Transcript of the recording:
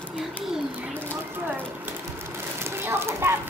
Yummy, I love her. Can you open that?